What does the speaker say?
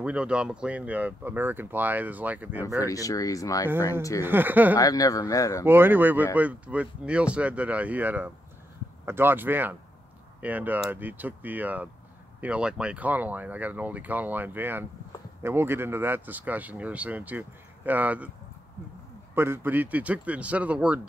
We know Don McLean, American Pie is like the American. I'm pretty sure he's my friend too. I've never met him. Well, anyway, but Neil said that he had a Dodge van, and he took the, you know, like my Econoline. I got an old Econoline van, and we'll get into that discussion here soon too. But he took instead of the word